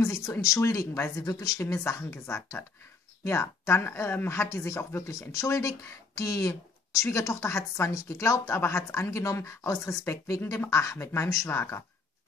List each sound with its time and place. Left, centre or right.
0.0 s speech: left
1.1 s speech: left
5.3 s speech: left
10.4 s speech: left
10.7 s speech: left